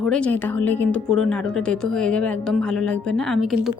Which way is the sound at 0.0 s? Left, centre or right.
Centre.